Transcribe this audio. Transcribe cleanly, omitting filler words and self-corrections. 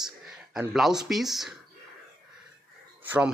And blouse piece from